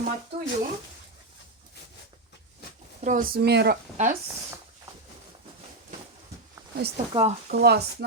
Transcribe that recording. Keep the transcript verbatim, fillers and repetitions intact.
Матую. Розмір S. Ось така класна.